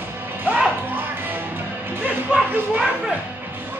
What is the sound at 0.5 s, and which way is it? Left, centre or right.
Music, right.